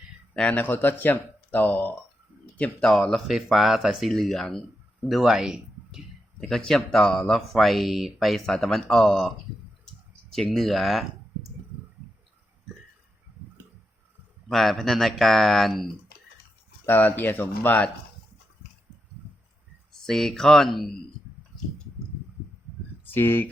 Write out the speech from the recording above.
ในอนาคตก็เชื่อมต่อรถไฟฟ้าสายสีเหลืองด้วย แล้วก็เชื่อมต่อรถไฟไปสายตะวันออก เฉียงเหนือ ผ่านพัฒนาการ ตลาดเอี่ยมสมบัติ ซีคอน ซี